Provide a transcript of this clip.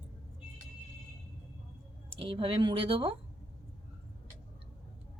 এইভাবে মুড়ে দেবো।